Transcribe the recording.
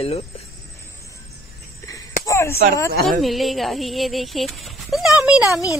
प्रसाद तो मिलेगा ही। ये देखिए, नामी नामी।